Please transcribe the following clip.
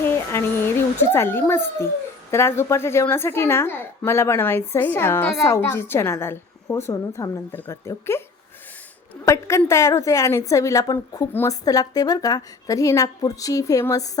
आणि रिवची चालली मस्ती. तर आज दुपारच्या जेवणासाठी ना मला बनवायचं आहे सावजी चणा दाल. हो सोनू, थांब, नंतर करते. ओके, पटकन तयार होते आणि चवीला पण खूप मस्त लागते बरं का. तर ही नागपूरची फेमस.